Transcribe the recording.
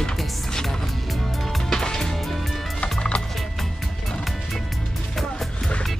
Déteste la vie.